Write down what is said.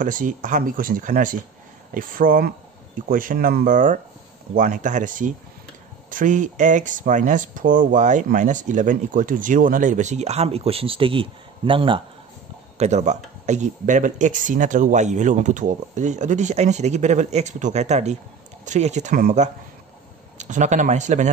ꯈꯣꯠꯂꯁꯤ ꯑꯍꯥꯟꯕ ꯏꯀ꯭ꯋꯦꯁꯟꯁꯤ ꯈꯟꯅꯔꯁꯤ। ꯑꯩ from equation number 1 ꯍꯦꯛꯇ ꯍꯥꯏꯔꯁꯤ। 3x minus 4y minus 11 equal to 0 ꯅ ꯂꯩꯔꯤꯕꯁꯤꯒꯤ ꯑꯍꯥꯟꯕ ꯏꯀ꯭ꯋꯦꯁꯟꯁꯤꯗꯒꯤ ꯅꯪꯅ ꯀꯩꯗꯧꯔꯕ ꯑꯩꯒꯤ ꯚꯦꯔꯤꯑꯦꯕꯜ x ꯁꯤ ꯅꯠꯇ꯭ꯔꯒ y ꯒꯤ ꯚꯦꯂꯨ ꯑꯃ ꯄꯨꯊꯣꯛꯑꯕ। ꯑꯗꯨꯗꯤ ꯑꯩꯅ ꯁꯤꯗꯒꯤ ꯚꯦꯔꯤꯑꯦꯕꯜ x ꯄꯨꯊꯣꯛꯀꯦ ꯍꯥꯏ ꯇꯥꯔꯗꯤ 3x ꯁꯤ ꯊꯝꯃꯝꯃꯒ ꯑꯁꯣꯝ ꯅꯥꯀꯟꯗ ꯃꯥꯏꯅꯁ 11।